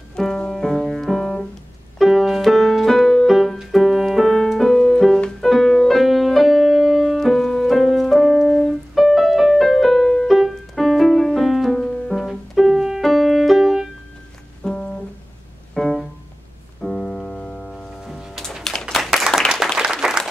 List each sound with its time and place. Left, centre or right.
0.2 s music: centre
14.6 s music: centre
15.7 s music: centre
18.6 s a sound: centre
19.8 s applause: centre